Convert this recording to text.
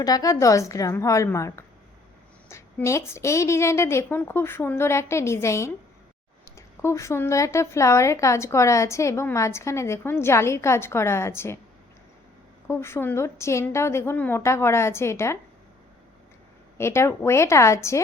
টাকা 10 গ্রাম hallmark. Next এই ডিজাইনটা দেখুন, খুব সুন্দর একটা ডিজাইন, খুব সুন্দর একটা ফ্লাওয়ারের কাজ করা আছে এবং মাঝখানে দেখুন জালির কাজ করা আছে, খুব সুন্দর। চেনটাও দেখুন মোটা করা আছে এটার। ওয়েট আছে।